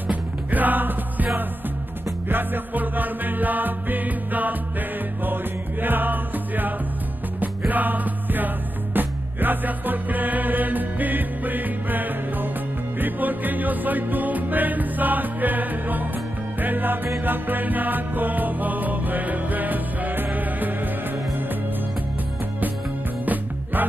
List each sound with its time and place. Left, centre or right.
0.1 s music: right
23.2 s music: right